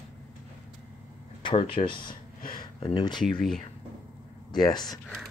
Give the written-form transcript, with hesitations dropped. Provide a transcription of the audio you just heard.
Purchase a new TV. Yes.